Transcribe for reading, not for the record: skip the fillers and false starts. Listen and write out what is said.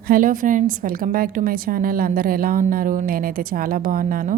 Hello friends, welcome back to my channel. అందరు ఎలా ఉన్నారు? నేనైతే చాలా బాగున్నాను.